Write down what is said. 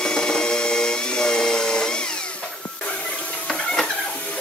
(no speech)